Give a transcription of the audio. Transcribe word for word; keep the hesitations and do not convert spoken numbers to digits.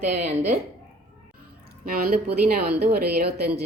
தேவையானது நான் வந்து புதினா வந்து ஒரு இருபத்தஞ்சி.